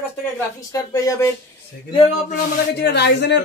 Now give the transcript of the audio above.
কাছ থেকে graphics card পেয়ে যাবেন। যেরকম আপনারা আমাদের কাছে রাইজেনের।